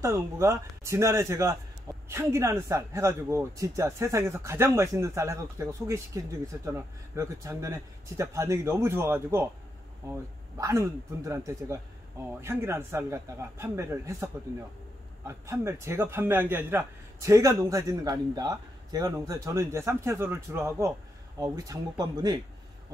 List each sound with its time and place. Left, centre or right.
0.0 s a man's voice: centre